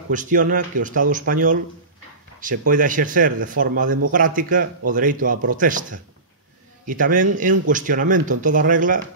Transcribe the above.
Cuestiona que o Estado español se poida exercer de forma democrática o dereito á protesta. E tamén é un cuestionamento en toda regla.